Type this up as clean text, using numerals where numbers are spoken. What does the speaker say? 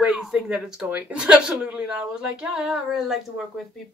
Way you think that it's going. It's absolutely not. I was like, yeah, I really like to work with people.